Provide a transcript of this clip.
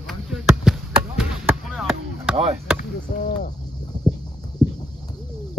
Ah ouais.